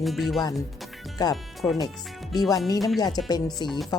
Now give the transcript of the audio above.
B1 กับ Cronex B1 นี้น้ำยาจะเป็นสี